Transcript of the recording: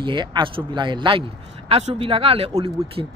ရယ် Aston Villa ရယ်လိုက်နေတယ်။ Aston Villa ကလည်း Ollie Watkins